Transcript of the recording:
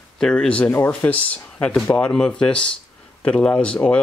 There is an orifice at the bottom of this that allows oil.